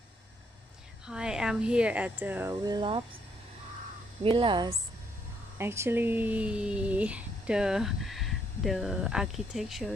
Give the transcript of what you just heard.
Hi, I'm here at the Villas. Actually, the architecture.